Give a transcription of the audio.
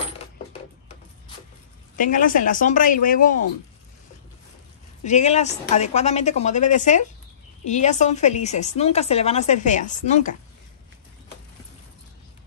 Téngalas en la sombra y luego riéguelas adecuadamente como debe de ser y ellas son felices. Nunca se le van a hacer feas, nunca.